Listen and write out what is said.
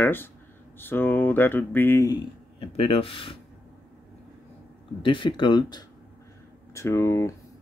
So that would be a bit of difficult to.